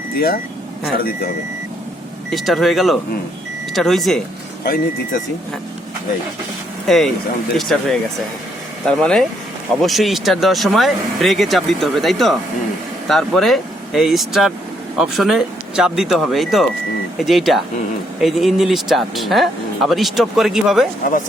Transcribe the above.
দিয়া ছাড় দিতে হবে। স্টার্ট হয়ে গেল? হুম। স্টার্ট হয়েছে? হয়নি, দিতেছি। এই। এই স্টার্ট হয়ে গেছে। তার মানে অবশ্যই স্টার্ট দেওয়ার সময় ব্রেকে চাপ দিতে হবে, তাই তো? হুম। তারপরে এই স্টার্ট অপশনে চাপ দিতে হবে, এই তো? হুম। এই যে এইটা, হুম। এই যে ইঞ্জিন স্টার্ট। হ্যাঁ, আবার স্টপ করে কিভাবে? আবার।